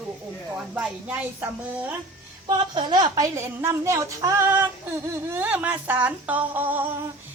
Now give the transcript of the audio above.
องค์กรไว้ใหญ่เสมอ บ่เผลอเลอไปเล่นนำแนวทาง มาสานต่อ